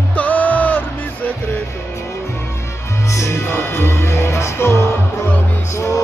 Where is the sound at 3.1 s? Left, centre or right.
Left.